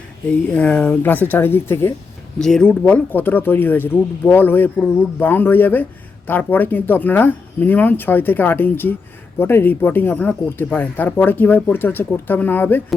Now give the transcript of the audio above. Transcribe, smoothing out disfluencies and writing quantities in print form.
এই গ্লাসের চারিদিক থেকে যে রুট বল কতটা তৈরি হয়েছে, রুট বল হয়ে পুরো রুট বাউন্ড হয়ে যাবে। তারপরে কিন্তু আপনারা মিনিমাম 6 থেকে 8 ইঞ্চি পটে রিপোর্টিং আপনারা করতে পারেন। তারপরে কীভাবে পরিচর্যা করতে হবে না হবে।